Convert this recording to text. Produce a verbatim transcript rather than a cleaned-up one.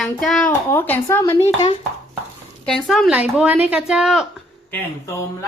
งเจ้า โอ้แกงส้มมันนี่กะ แกงส้มไหลบัวนี่กะเจ้า แกงส้ม.